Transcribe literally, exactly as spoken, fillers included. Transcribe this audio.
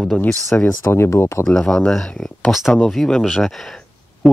W doniczce, więc to nie było podlewane. Postanowiłem, że